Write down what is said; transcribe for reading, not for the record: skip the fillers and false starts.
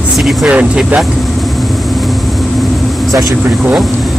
CD player and tape deck. It's actually pretty cool.